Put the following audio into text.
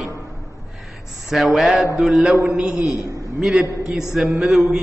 Sawaadu lownihi, midabkiisa madowgii.